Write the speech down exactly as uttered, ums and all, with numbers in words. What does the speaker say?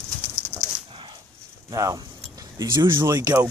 Now, these usually go